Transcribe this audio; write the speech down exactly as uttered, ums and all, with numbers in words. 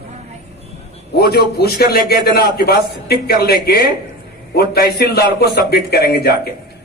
वो जो पूछ कर ले गए थे ना आपके पास, टिक कर लेके वो तहसीलदार को सबमिट करेंगे जाके।